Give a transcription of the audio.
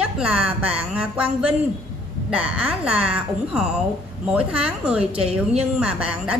Nhất là bạn Quang Vinh đã là ủng hộ mỗi tháng 10 triệu, nhưng mà bạn đã.